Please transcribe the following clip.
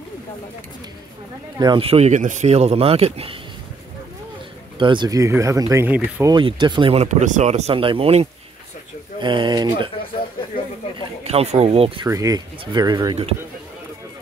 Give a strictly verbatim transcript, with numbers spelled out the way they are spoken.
Now I'm sure you're getting the feel of the market. Those of you who haven't been here before, you definitely want to put aside a Sunday morning and come for a walk through here. It's very, very good.